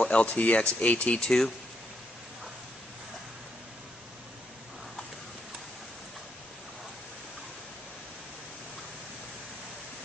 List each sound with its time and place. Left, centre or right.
0.0 s speech: left